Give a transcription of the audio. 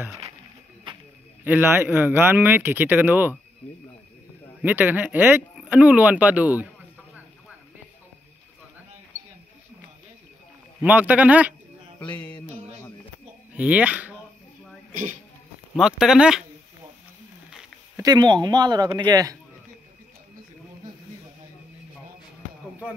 E lai, gan mit ki khit ta kan do. Mit ta kan he. Anu luan pa du. Mak ta kan he. Ya. Mak ta kan he. Te muang ma la ra kan ke.